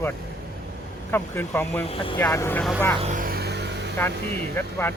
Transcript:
วจ ค่ำคืนของเมืองพัทยาดูนะครับว่า การที่รัฐบาล